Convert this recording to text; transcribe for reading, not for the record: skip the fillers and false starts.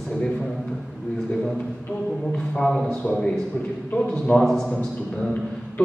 Você levanta, o Luiz levanta, todo mundo fala na sua vez, porque todos nós estamos estudando,